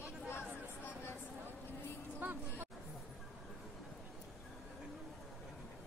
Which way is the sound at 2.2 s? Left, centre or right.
Right.